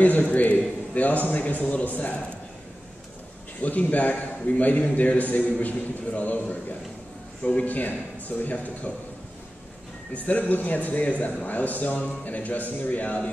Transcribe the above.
Memories are great, they also make us a little sad. Looking back, we might even dare to say we wish we could do it all over again. But we can't, so we have to cope. Instead of looking at today as that milestone and addressing the reality